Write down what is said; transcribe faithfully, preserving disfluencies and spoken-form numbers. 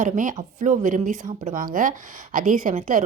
எல்லாருமே அவ்வளோ விரும்பி சாப்பிடுவாங்க. அதே சமயத்தில்.